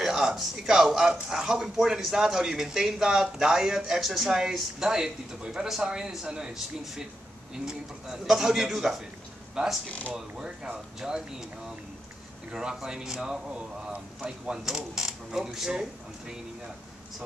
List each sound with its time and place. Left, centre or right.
0.0 s speech: centre
9.8 s speech: left
10.1 s speech: centre
12.4 s speech: centre
13.5 s speech: right